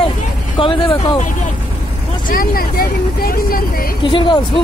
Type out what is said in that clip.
কবে দেবে কও? কিশোরগঞ্জ।